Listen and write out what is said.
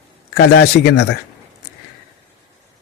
കലാശിക്കുന്നത്.